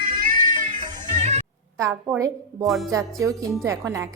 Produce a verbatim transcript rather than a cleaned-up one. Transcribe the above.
তারপরে বরযাত্রীও কিন্তু এখন এক।